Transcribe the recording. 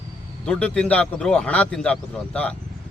ದುಡ್ಡು ತಿಂದಾಕಿದ್ರು, ಹಣ ತಿಂದಾಕಿದ್ರು ಅಂತ.